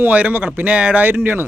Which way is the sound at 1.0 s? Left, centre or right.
Right.